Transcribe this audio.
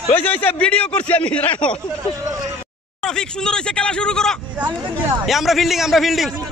হইছে হইছে, ভিডিও করছি আমি, রাখো। রফিক, সুন্দর হইছে, খেলা শুরু করো। আমরা ফিল্ডিং, আমরা ফিল্ডিং।